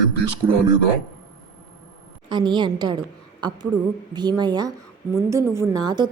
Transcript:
తీసుకురాలేదా? అని అంటాడు. అప్పుడు భీమయ్య, ముందు నువ్వు నాతో.